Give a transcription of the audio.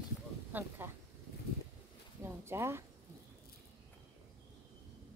นั่นค่ะ น้องจ้า